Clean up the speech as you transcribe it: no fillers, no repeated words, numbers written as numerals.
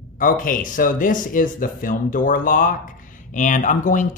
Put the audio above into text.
Okay, so this is the film door lock, and I'm going